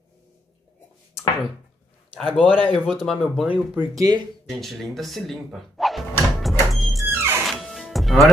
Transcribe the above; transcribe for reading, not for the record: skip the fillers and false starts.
Agora eu vou tomar meu banho porque gente linda se limpa. Agora.